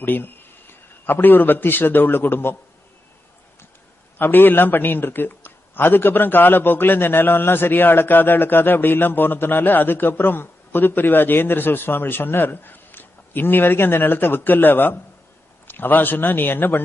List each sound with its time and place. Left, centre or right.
0.0 s a man's voice: left
4.2 s a man's voice: left